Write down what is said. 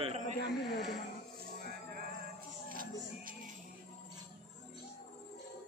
Diambil ya di mana?